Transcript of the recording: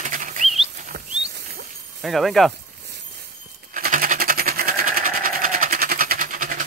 Venga, venga.